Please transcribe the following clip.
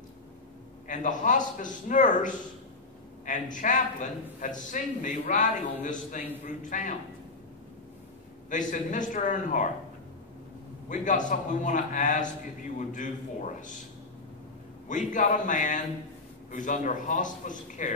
And the hospice nurse and chaplain had seen me riding on this thing through town. They said, "Mr. Earnheardt, we've got something we want to ask if you would do for us. We've got a man who's under hospice care.